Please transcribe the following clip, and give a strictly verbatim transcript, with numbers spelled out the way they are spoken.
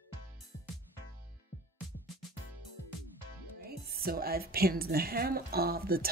Right, so I've pinned the hem of the